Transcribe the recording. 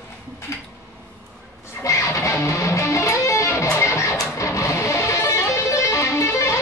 (no speech)